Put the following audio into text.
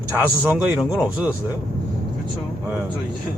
자수성가 이런 건 없어졌어요. 그렇죠. 네. 없죠 이제.